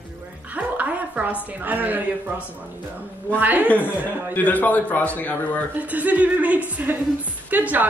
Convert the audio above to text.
How do I have frosting on me? I don't know, you have frosting on you though. What? Dude, there's probably frosting everywhere. That doesn't even make sense. Good job,